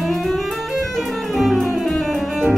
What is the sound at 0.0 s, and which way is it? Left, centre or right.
Music, centre.